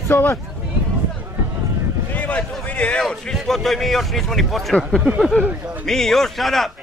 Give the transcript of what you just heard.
Psovat. Snimaj tu, vidi, evo, svi su gotovi, mi još nismo ni počeli. Mi još sada.